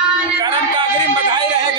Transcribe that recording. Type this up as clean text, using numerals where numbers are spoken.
करम का अग्रिम बधाई रहेगा।